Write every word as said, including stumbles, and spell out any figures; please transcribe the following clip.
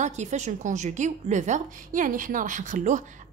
كيفاش نكونجوغيو le verbe، يعني حنا راح نخلوه.